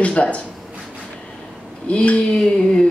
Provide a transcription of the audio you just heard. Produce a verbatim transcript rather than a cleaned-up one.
Ждать. И